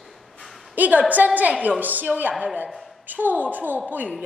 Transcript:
一个真正有修养的人，处处不与。